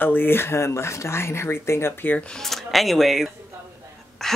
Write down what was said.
Aaliyah and Left Eye and everything up here. Anyways,